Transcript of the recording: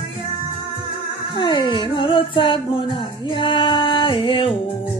Ae, ne ọ rre otọ agbọn na ya e o.